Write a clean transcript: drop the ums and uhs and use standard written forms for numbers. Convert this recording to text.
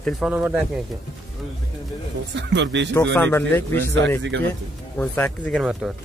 Telefon nomerini ayting, aka. 91 512 91 512 18 24.